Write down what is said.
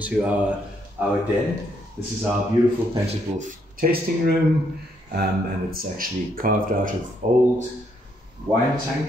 To our den. This is our beautiful Painted Wolf tasting room, and it's actually carved out of old wine tank.